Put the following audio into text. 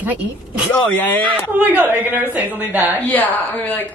Can I eat? Oh, yeah. Oh my god, are you going to say something back? Yeah, I'm going to be like,